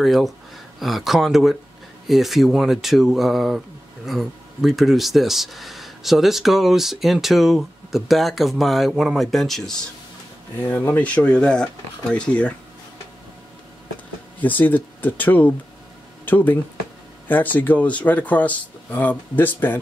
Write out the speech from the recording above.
Conduit if you wanted to reproduce this. So this goes into the back of one of my benches, and let me show you that right here. You can see the tubing actually goes right across this bench.